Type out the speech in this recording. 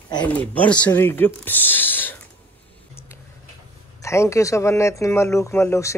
Anniversary gifts. Thank you सब इतनी मलूक मलूक से।